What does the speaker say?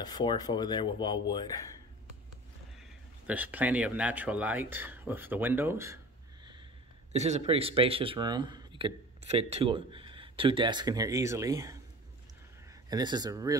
The fourth over there with all wood. There's plenty of natural light with the windows. This is a pretty spacious room. You could fit two desks in here easily. And this is a really